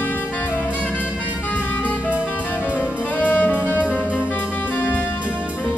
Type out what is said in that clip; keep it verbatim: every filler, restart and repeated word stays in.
(no speech)